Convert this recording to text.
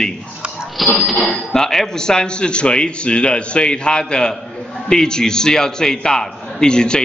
0。那 F3是垂直的，所以它的力矩是要最大的，力矩最。